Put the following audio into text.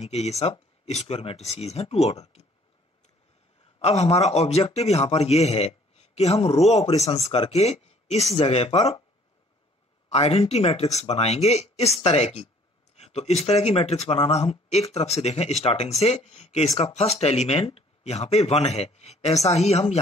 कि ये सब स्क्वायर मैट्रिसेस हैं टू ऑर्डर की। अब हमारा ऑब्जेक्टिव यहां पर यह है कि हम रो ऑपरेशंस करके इस जगह पर आइडेंटिटी मैट्रिक्स बनाएंगे इस तरह की। तो इस तरह की मैट्रिक्स बनाना हम एक तरफ से देखें स्टार्टिंग से कि इसका फर्स्ट एलिमेंट यहाँ पे 1 है, ऐसा ही हम।